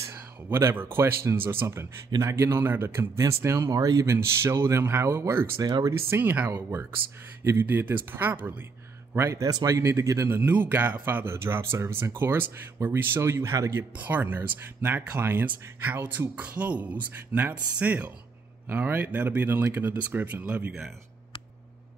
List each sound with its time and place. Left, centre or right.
0.0 s speech: right
3.2 s speech: right
5.6 s speech: right
5.9 s speech: right
9.1 s speech: right
10.3 s speech: right
13.9 s speech: right